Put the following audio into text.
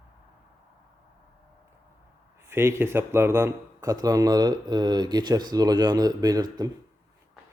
Fake hesaplardan katılanları geçersiz olacağını belirttim.